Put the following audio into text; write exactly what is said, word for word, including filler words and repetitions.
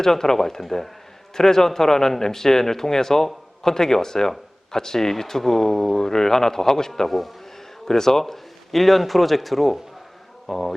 트레저헌터라고 알 텐데 트레저헌터라는 엠씨엔을 통해서 contact이 왔어요. 같이 유튜브를 하나 더 하고 싶다고. 그래서 일 년 프로젝트로 어,